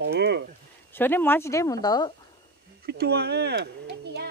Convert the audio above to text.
Sửa nên mà chỉ để muốn đỡ. Cái chua này.